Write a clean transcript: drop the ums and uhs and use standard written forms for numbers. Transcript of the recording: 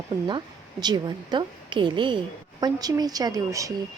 पुन्हा जिवंत केले. पंचमीच्या दिवशी.